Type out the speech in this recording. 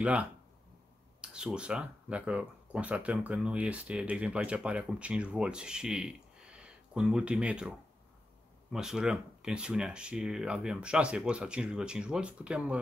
La sursa, dacă constatăm că nu este, de exemplu aici apare acum 5 volți și cu un multimetru măsurăm tensiunea și avem 6 volți sau 5,5 volți, putem